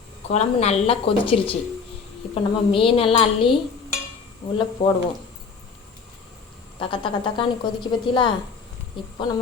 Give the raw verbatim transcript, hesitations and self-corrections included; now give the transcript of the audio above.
குழம்பு நல்லா கொதிச்சிருச்சு. இப்போ நம்ம மீனெல்லாம் அள்ளி உள்ளே போடுவோம். தக்க தக்க தக்கான்னு கொதிக்க பற்றிலா. இப்போ நம்ம.